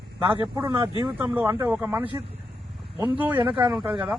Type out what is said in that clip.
నాకెప్పుడు నా జీవితంలో అంటే ఒక మనిషి ముందు వెనకాల ఉంటుంది కదా.